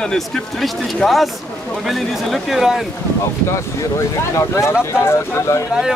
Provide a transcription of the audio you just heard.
Es gibt richtig Gas und will in diese Lücke rein. Auf das hier eure Klappt das?